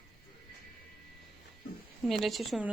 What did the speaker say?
Miraç'ı.